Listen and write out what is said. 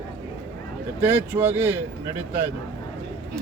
ಯಥೇಚ್ಛವಾಗಿ ನಡೀತಾ ಇದೆ.